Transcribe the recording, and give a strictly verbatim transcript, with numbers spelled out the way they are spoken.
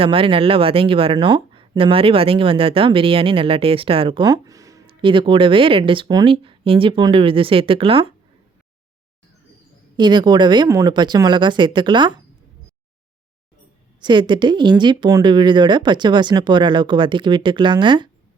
இந்த மாதிரி நல்லா வதங்கி வரணும். இந்த மாதிரி வதங்கி வந்தால் தான் பிரியாணி நல்லா டேஸ்ட்டாக இருக்கும். இது கூடவே ரெண்டு ஸ்பூன் இஞ்சி பூண்டு விழுது சேர்த்துக்கலாம். இது கூடவே மூணு பச்சை மிளகா சேர்த்துக்கலாம். சேர்த்துட்டு இஞ்சி பூண்டு விழுதோட பச்சை வாசனை போகிற அளவுக்கு வதக்கி விட்டுக்கலாங்க.